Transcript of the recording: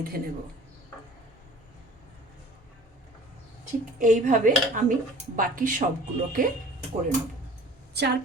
বেঁধে নেব। ঠিক এইভাবে আমি বাকি সবগুলোকে করে নেব। চার।